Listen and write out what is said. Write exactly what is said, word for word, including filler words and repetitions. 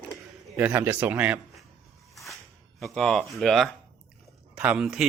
เดี๋ยวทำจะส่งให้ครับ แล้วก็เหลือ ทำที่